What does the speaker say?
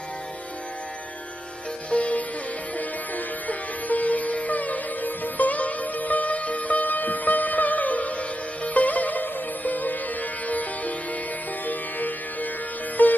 (no speech)